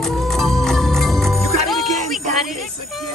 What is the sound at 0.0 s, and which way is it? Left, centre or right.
Music, centre.